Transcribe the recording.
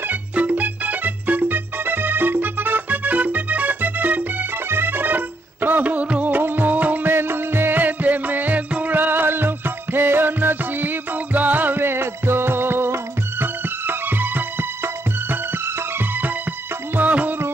މަހުރޫމުމެންނޭ ދެމޭ ގުޅާލުން ހެޔޮ ނަސީބުގާ ވޭތޯ.